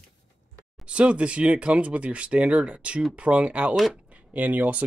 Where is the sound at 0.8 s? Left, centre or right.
Centre.